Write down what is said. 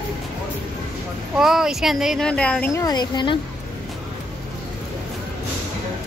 ओ इसके अंदर ही तो डाल देंगे, वो देख लेना।